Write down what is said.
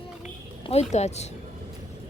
ওই তো আছে।